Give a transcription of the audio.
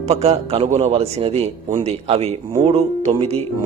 తప్పక కనుగొనవలసినది ఉంది. అవి 3, 9,